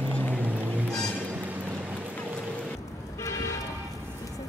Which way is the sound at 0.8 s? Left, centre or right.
Centre.